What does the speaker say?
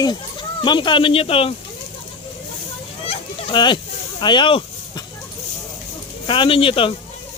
Ma'am, kaano niyo to? Ay, ayaw. Kaano niyo to?